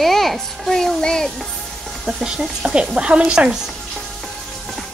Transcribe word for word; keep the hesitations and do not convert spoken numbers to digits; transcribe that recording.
Yes, three legs. The fishnets? Okay, wh- how many stars?